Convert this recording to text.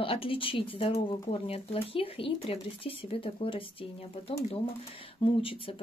Отличить здоровые корни от плохих и приобрести себе такое растение, а потом дома мучиться.